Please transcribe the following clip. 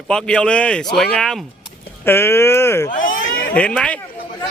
ป๊อกเดียวเลย สวยงาม เออ เห็นไหม